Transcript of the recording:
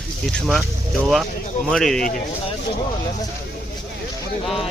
મિક્સમાં જોવા મળી રહી છે.